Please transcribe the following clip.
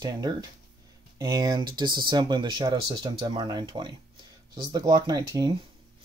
Standard and disassembling the Shadow Systems MR920. So this is the Glock 19.